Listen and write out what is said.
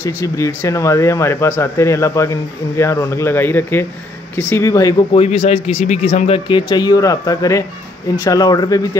अच्छी अच्छी ब्रीड से नवाजे, हमारे पास आते रहे। अल्लाह पाक इनके यहाँ रौनक लगाई रखे। किसी भी भाई को कोई भी साइज़, किसी भी किस्म का केज चाहिए और राब्ता करें, इंशाल्लाह ऑर्डर पे भी।